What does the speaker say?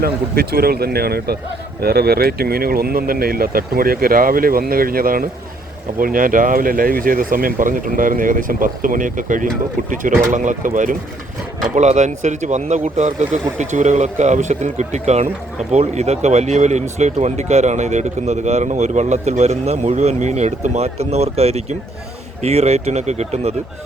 എല്ലാം കുട്ടിച്ചൂരകൾ തന്നെയാണ് കേട്ടോ. വേറെ വെറൈറ്റി മീനുകളൊന്നും തന്നെ ഇല്ല. തട്ടുമടിയൊക്കെ രാവിലെ വന്നു കഴിഞ്ഞതാണ്. അപ്പോൾ ഞാൻ രാവിലെ ലൈവ് ചെയ്ത സമയം പറഞ്ഞിട്ടുണ്ടായിരുന്നു, ഏകദേശം 10 മണിയൊക്കെ കഴിയുമ്പോൾ കുട്ടിച്ചൂര വള്ളങ്ങളൊക്കെ വരും. അപ്പോൾ അതനുസരിച്ച് വന്ന കൂട്ടുകാർക്കൊക്കെ കുട്ടിച്ചൂരകളൊക്കെ ആവശ്യത്തിന് കിട്ടിക്കാണും. അപ്പോൾ ഇതൊക്കെ വലിയ വലിയ ഇൻസുലേറ്റ് വണ്ടിക്കാരാണ് ഇത് എടുക്കുന്നത്. കാരണം ഒരു വള്ളത്തിൽ വരുന്ന മുഴുവൻ മീൻ എടുത്ത് മാറ്റുന്നവർക്കായിരിക്കും ഈ റേറ്റിനൊക്കെ കിട്ടുന്നത്.